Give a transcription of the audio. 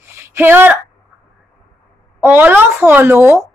Here all of hollow.